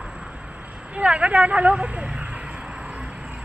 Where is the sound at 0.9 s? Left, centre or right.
Right.